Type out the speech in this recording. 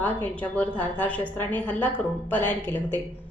वाघ यांच्यावर धारदार शस्त्राने हल्ला करून पलायन केले होते.